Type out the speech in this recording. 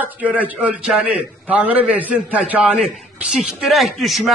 Görək ölkəni, Tanrı versin təkanı, pisikdirək düşməni.